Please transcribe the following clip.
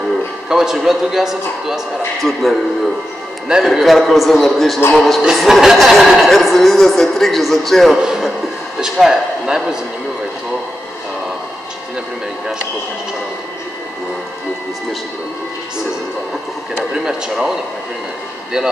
Bil. Kaj pa, če bi bila tukaj, jaz sem tudi Askara? Tudi ne bi bil. Ker Ne bi bil. Karkoli zdaj narediš, ne bo več presenečenje, ker se mi zdi, da se je trik že začel. Veš kaj, najbolj zanimivo je to, če ti na primer igraš poker s čarovnikom. Ja, ne smeš igrati poker. Saj zato, ne. Ker na primer čarovnik, na primer, dela.